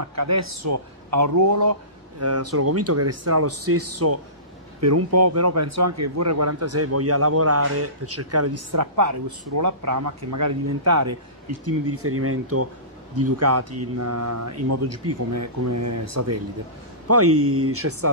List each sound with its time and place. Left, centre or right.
0.0 s speech: right